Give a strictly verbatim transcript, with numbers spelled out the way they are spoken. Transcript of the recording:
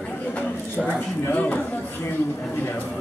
So if you know, if you, you know.